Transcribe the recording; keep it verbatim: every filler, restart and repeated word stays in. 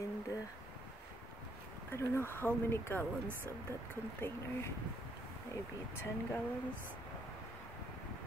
And uh, I don't know how many gallons of that container. Maybe ten gallons.